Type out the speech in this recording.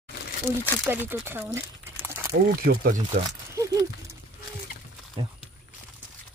우리 집까지 쫓아오네. 어우, 귀엽다 진짜. 야.